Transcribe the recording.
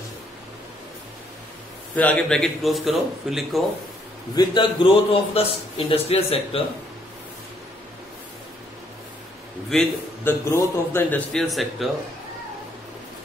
फिर आगे bracket close करो, फिर लिखो with the growth of the industrial sector, with the growth of the industrial sector।